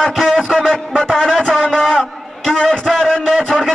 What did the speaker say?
राकेश को मैं बताना चाहूंगा कि एक्स्ट्रा रन नहीं छोड़ के।